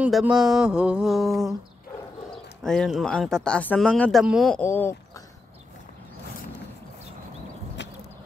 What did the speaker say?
Damo. Ayun, ang tataas ng mga damo.